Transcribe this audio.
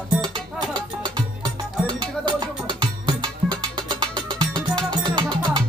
না স্যার। আরে মিথ্যে কথা বলছো কেন? প্রতারণা করি না স্যার।